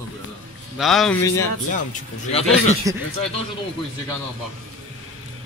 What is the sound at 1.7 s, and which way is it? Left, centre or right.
Speech, centre.